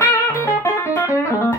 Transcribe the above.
(no speech)